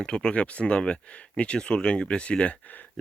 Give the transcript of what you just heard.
Toprak yapısından ve niçin solucan gübresiyle.